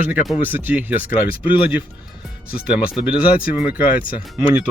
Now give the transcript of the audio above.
По висоті, яскравість приладів, система стабілізації вимикається, монітор.